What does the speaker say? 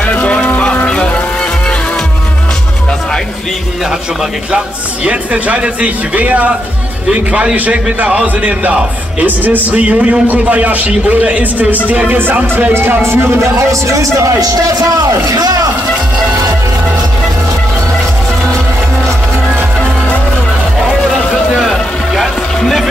Keine Sorgen machen. Das Einfliegen hat schon mal geklappt. Jetzt entscheidet sich, wer den Quali-Check mit nach Hause nehmen darf. Ist es Ryoyu Kobayashi oder ist es der Gesamtweltcup-Führende aus Österreich, Stefan Kraft? Oh, das wird eine ganz knifflige.